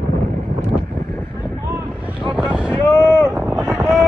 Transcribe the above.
Up, Theo!